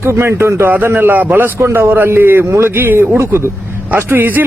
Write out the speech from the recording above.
Equipment ಉಂಟು, ಅದನ್ನೆಲ್ಲ ಬಳಸ್ಕೊಂಡು ಅವರು ಅಲ್ಲಿ ಮುಳುಗಿ ಹುಡುಕುದು ಅಷ್ಟು ಈಸಿ.